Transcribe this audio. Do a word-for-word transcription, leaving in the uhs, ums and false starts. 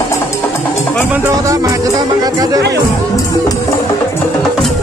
Pon terus ta macet mangkat kade.